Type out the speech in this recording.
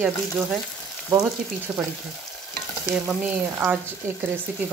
अभी जो है बहुत ही पीछे पड़ी थी कि मम्मी आज एक रेसिपी।